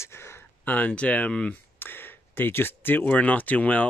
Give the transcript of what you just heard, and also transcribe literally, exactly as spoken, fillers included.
and um, they just did, were not doing well.